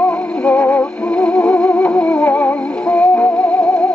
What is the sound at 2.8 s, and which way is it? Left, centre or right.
Music, centre.